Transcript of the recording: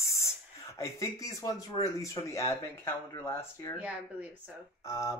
I think these ones were at least from the advent calendar last year. Yeah, I believe so.